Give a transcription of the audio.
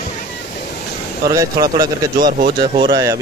और गाइस थोड़ा थोड़ा करके ज्वार हो रहा है अभी।